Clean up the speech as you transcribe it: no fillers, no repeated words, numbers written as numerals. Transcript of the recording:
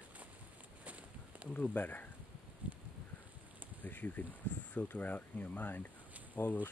A little better, because you can filter out in your mind all those